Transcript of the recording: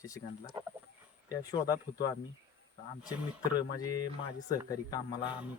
शशिकांतला. त्या शोधात होतो आम्ही. आमचे मित्र, माझे माझे सहकारी कामाला आम्ही.